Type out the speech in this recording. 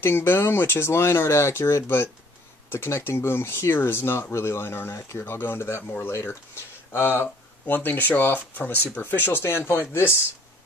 Connecting boom, which is line art accurate, but the connecting boom here is not really line art accurate. I'll go into that more later. One thing to show off from a superficial standpoint, this